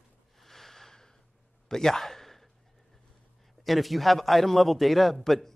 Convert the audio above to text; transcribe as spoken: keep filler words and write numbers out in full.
But yeah. And if you have item level data, but